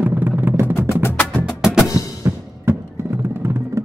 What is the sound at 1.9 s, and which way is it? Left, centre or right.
Music, left.